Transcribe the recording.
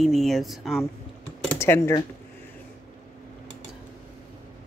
Is tender.